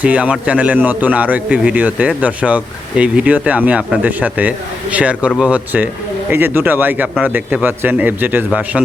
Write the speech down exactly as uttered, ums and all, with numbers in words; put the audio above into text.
আমার চ্যানেলের নতুন আরও একটি ভিডিওতে। দর্শক, এই ভিডিওতে আমি আপনাদের সাথে শেয়ার করব হচ্ছে এই যে দুটো বাইক আপনারা দেখতে পাচ্ছেন, এফজেডএস ভার্সন।